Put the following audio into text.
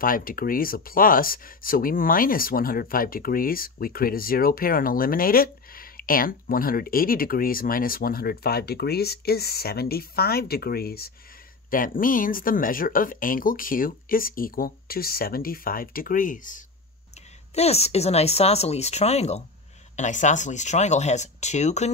Degrees, a plus, so we minus 105 degrees, we create a zero pair and eliminate it, and 180 degrees minus 105 degrees is 75 degrees. That means the measure of angle Q is equal to 75 degrees. This is an isosceles triangle. An isosceles triangle has two